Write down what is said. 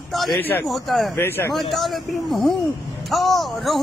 तालिब इल्म होता है। मैं तालिब इल्म हूँ, था, रहूँ।